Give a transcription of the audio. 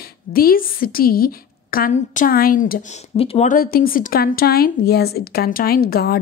This city contained, what are the things it contained? Yes, it contained